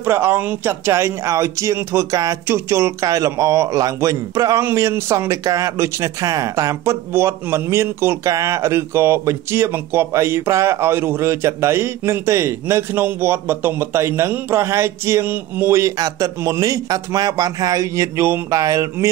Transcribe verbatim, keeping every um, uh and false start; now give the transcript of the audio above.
ព្រះអង្គចាត់ចែងឲ្យជាងធ្វើការជួសជុលកែលម្អឡើងវិញ។ ព្រះអង្គមានសង្ឃដីកាដូចនេះថា តាមពិតវត្តមិនមានគោលការណ៍ឬក៏បញ្ជាបង្គាប់អីប្រើឲ្យរុះរើចេតិយនឹងទេ។ នៅក្នុងវត្តបទុមវតីនឹង ប្រហែលជាងមួយអាទិត្យមុននេះ អាត្មាបានហៅញាតិញោមដែលមាន